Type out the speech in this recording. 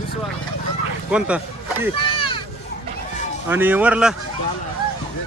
कोणता? आणि वरला?